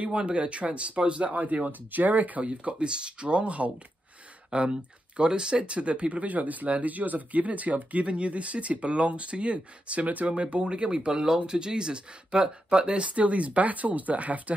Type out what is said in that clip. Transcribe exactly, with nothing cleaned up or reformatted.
Rewind, we're going to transpose that idea onto Jericho. You've got this stronghold. Um, God has said to the people of Israel, this land is yours. I've given it to you. I've given you this city. It belongs to you. Similar to when we're born again, we belong to Jesus. But, but there's still these battles that have to